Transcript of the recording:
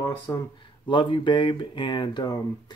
Awesome. Love you, babe. And